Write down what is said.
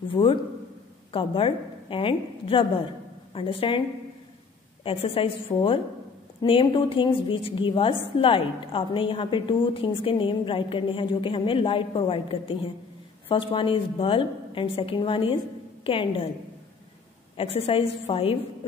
Wood, cupboard and rubber. Understand? Exercise 4. Name two things which give us light. आपने यहाँ पे two things के name right करने हैं जो कि हमें लाइट प्रोवाइड करती हैं। First one is bulb and second one is candle. Exercise 5.